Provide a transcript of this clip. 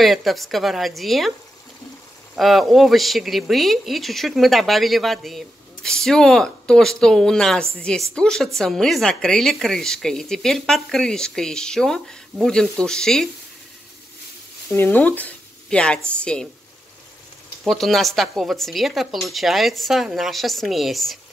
Это в сковороде, овощи, грибы и чуть-чуть мы добавили воды. Все то, что у нас здесь тушится, мы закрыли крышкой. И теперь под крышкой еще будем тушить минут 5-7. Вот у нас такого цвета получается наша смесь.